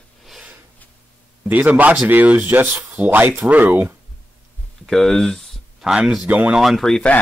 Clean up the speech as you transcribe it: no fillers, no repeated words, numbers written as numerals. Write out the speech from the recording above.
These unboxing videos just fly through because time's going on pretty fast.